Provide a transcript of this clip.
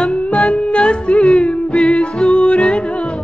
لما النسيم بيزورنا.